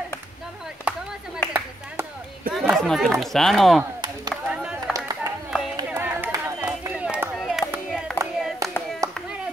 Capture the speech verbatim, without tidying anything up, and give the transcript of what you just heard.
No, mejor, ¿y cómo se mata el gusano? ¿Cómo se mata el gusano?